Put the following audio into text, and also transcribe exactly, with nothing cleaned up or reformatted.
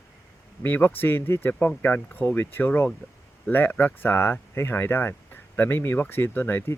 มีวัคซีนที่จะป้องกันโควิดเชื้อโรคและรักษาให้หายได้ แต่ไม่มีวัคซีนตัวไหนที่